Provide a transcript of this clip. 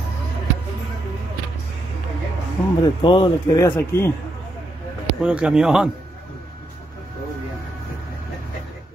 Hombre, todo lo que veas aquí. Puro camión.